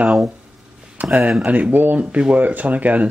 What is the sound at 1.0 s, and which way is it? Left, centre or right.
Speech, centre.